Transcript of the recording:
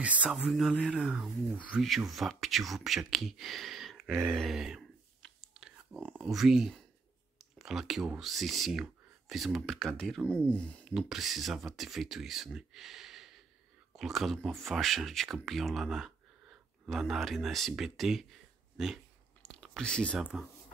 Salve, galera, um vídeo VaptVupt aqui. Eu vim falar que o Cicinho fez uma brincadeira, não precisava ter feito isso, né? Colocado uma faixa de campeão lá na Arena SBT, né? Não precisava.